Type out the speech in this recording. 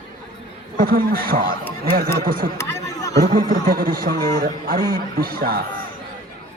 প্রথম শট নেওয়ার জন্য প্রস্তুত রুকুনপুর প্রগতির সঙ্গে আরিফ বিশ্বাস।